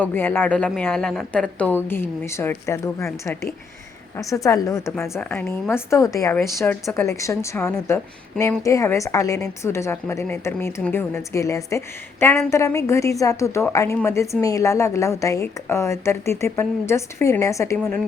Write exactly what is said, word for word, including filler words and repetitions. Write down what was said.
बघूया, लाडोला मिळाला ना तर तो घेईन मी शर्ट त्या दोघांसाठी. असं चाललं होतं माझं. आणि मस्त होतं यावेळेस शर्टचं कलेक्शन छान होतं. नेमके ह्यावेळेस आले नाहीत सूरज आतमध्ये, नाही तर मी इथून घेऊनच गेले असते. त्यानंतर आम्ही घरी जात होतो आणि मध्येच मेला लागला होता एक, तर तिथे पण जस्ट फिरण्यासाठी म्हणून.